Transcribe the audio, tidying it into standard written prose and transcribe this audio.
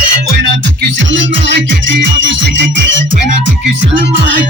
Oynadık güzelim kepi yapısı gibi. Oynadık güzelim.